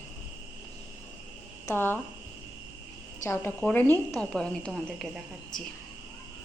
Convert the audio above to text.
তা চাউটা করে নিই, তারপর আমি তোমাদেরকে দেখাচ্ছি।